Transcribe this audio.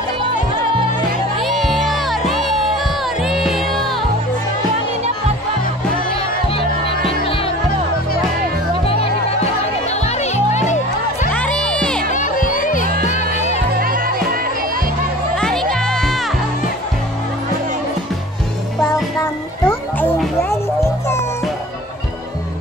Rio, Rio, Rio. Lari. Lari, Kak. Welcome to Ayu Adventure.